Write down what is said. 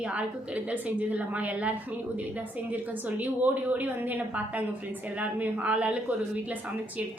யாருக்கும் கெடுதல் செஞ்சதில்லம்மா, எல்லாருக்குமே உதவி தான் செஞ்சுருக்கேன்னு சொல்லி ஓடி ஓடி வந்து என்னை பார்த்தாங்க ஃப்ரெண்ட்ஸ். எல்லாருமே ஆளாளுக்கு ஒரு ஒரு வீட்டில் சமைச்சு எடுத்து.